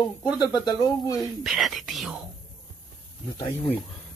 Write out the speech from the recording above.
Corta el pantalón, güey. Espérate, tío. No está ahí, güey.